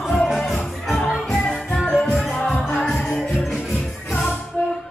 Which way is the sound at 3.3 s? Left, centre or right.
Centre.